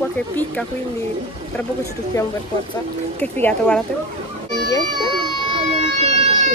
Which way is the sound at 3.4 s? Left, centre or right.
Centre.